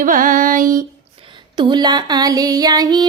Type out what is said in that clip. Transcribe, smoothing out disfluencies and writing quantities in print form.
बाई. तुला आले याही.